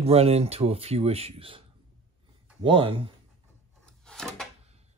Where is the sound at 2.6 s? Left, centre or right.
Centre.